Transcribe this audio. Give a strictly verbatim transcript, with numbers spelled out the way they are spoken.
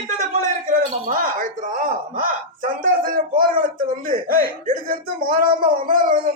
போல இருக்கிறது மாமா. மைத்ரா, ஆமா. சண்டை செய்ய போர்க்களத்தில் வந்து ஏய். எடுத்தெடுத்து மாறாமல் அமராவதி.